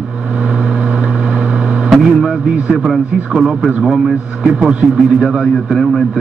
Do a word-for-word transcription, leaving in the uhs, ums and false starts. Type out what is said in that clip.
Alguien más dice, Francisco López Gómez, ¿qué posibilidad hay de tener una entrevista?